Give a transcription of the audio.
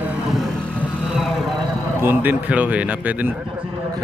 4 ᱫᱤᱱ ᱠᱷᱮᱞ ᱦᱩᱭᱮᱱᱟ, 3 ᱫᱤᱱ᱾